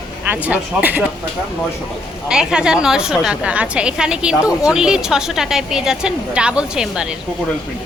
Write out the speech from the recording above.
আচ্ছা। এগুলো সব টাকা 900 টাকা। 1900 টাকা। আচ্ছা, এখানে কিন্তু অনলি 600 টাকায় পেয়ে যাচ্ছেন ডাবল চেম্বারের। Crocodile print.